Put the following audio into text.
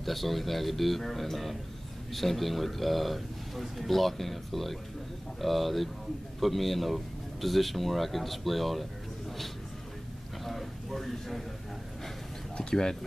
That's the only thing I could do. And same thing with blocking. I feel like they put me in a position where I could display all that. I think you had